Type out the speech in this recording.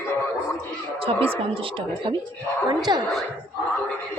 6 piece 50 টাকা। খাবি? 50।